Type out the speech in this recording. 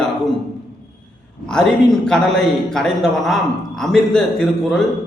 ஆகும். அறிவின் கடலை கடைந்தவனாம் அமிர்த திருக்குறள்.